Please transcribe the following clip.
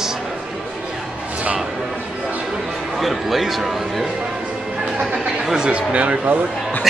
Top. You got a blazer on, dude. What is this, Banana Republic?